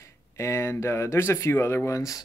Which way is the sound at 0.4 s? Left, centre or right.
Left.